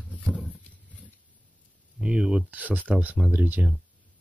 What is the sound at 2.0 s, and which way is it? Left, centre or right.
Speech, right.